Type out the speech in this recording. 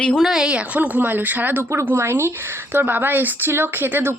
রিহুনা এই এখন ঘুমালো, সারা দুপুর ঘুমায়নি। তোর বাবা এসছিল খেতে।